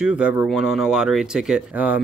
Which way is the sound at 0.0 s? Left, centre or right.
Centre.